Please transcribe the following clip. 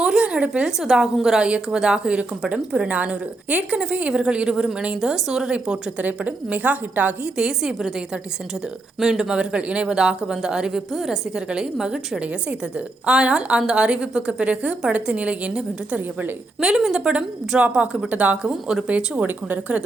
சூர்யா நடிப்பில் சுதா கொங்கரா இயக்குவதாக இருக்கும் படம் புறநானூறு. ஏற்கனவே இவர்கள் இருவரும் இணைந்த சூரரை போற்று திரைப்படம் மெகா ஹிட்டாகி தேசிய விருதை தட்டி சென்றது. மீண்டும் அவர்கள் இணைவதாக வந்த அறிவிப்பு ரசிகர்களை மகிழ்ச்சியடைய செய்தது. ஆனால் அந்த அறிவிப்புக்கு பிறகு படத்தின் நிலை என்னவென்று தெரியவில்லை. மேலும் இந்த படம் டிராப் ஆகிவிட்டதாகவும் ஒரு பேச்சு ஓடிக்கொண்டிருக்கிறது.